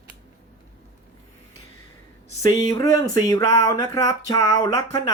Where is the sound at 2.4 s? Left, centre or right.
Centre.